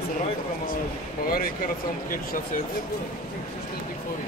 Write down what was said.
Ама България карат само такива неща.